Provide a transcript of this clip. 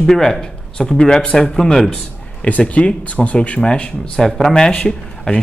BREP. Só que o BREP serve para o NURBS. Esse aqui, Deconstruct Mesh, serve para Mesh. A gente